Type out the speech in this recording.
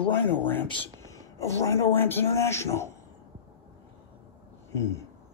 Rhinoramps of Rhinoramps International.